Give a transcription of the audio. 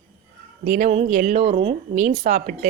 தினமும் எல்லோரும் மீன் சாப்பிட்டு.